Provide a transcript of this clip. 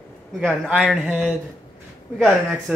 We got an Ironhead. We got an